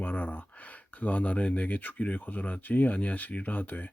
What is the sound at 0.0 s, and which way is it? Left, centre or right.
Speech, left.